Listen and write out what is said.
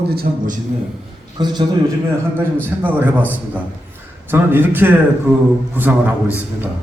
참 멋있네요. 그래서 저도 요즘에 한 가지 좀 생각을 해봤습니다. 저는 이렇게 그 구상을 하고 있습니다.